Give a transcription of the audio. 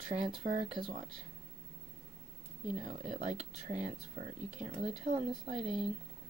Transfer, because watch, you know, it like transfer. You can't really tell in this lighting.